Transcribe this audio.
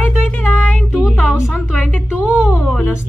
29, 2022. The